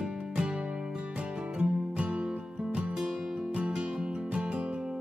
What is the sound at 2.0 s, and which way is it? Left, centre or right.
Music, right.